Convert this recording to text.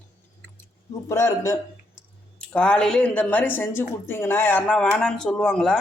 சூப்பராக இருக்குது. காலையில் இந்த மாதிரி செஞ்சு கொடுத்தீங்கன்னா யாருனா வேணான்னு சொல்லுவாங்களா?